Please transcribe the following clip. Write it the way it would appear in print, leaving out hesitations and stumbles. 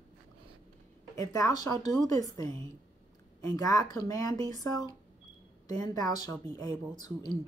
If thou shalt do this thing, and God command thee so, then thou shalt be able to endure.